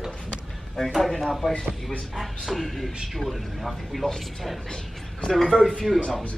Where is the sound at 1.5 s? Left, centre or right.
Left.